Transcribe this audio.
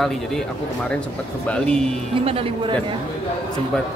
Jadi aku kemarin sempat ke Bali. Gimana liburannya? Dan sempat.